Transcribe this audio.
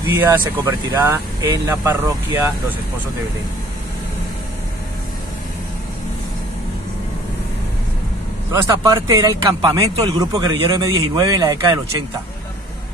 Día se convertirá en la parroquia Los Esposos de Belén. Toda esta parte era el campamento del grupo guerrillero M-19 en la década del 80.